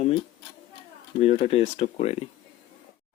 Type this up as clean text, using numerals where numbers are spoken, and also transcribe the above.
আমি ভিডিওটা একটু স্টপ করে নিই।